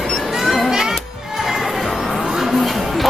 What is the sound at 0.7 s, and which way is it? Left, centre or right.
Music, centre.